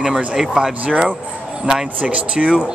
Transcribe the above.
Number is 850-962.